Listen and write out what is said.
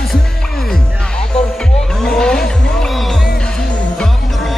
Kasih.